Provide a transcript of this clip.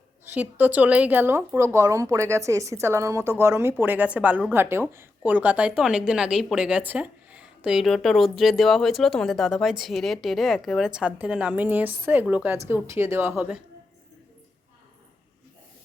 শীত তো চলেই গেল, পুরো গরম পড়ে গেছে, এসি চালানোর মতো গরমই পড়ে গেছে বালুরঘাটেও। কলকাতায় তো অনেক দিন আগেই পড়ে গেছে। তো এই রোদটা রোদ্রে দেওয়া হয়েছিল, তোমাদের দাদাভাই ঝেড়ে টেরে একেবারে ছাদ থেকে নামিয়ে নিয়ে এসছে, এগুলোকে আজকে উঠিয়ে দেওয়া হবে।